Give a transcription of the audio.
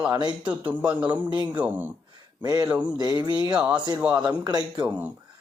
அனைத்து துன்பங்களும் நீங்கும். மேலும் தெய்வீக ஆசீர்வாதம் கிடைக்கும்.